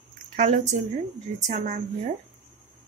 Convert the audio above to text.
Hello children, Richa ma'am here.